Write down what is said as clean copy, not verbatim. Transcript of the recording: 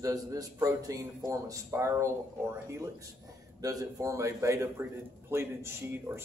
Does this protein form a spiral or a helix? Does it form a beta pleated sheet or